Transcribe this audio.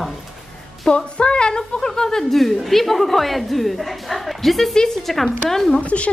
Po, Sara nuk po kërkonte dy, ti po kërkoje dy. Gjithsesi, siç e kam thënë, mos u.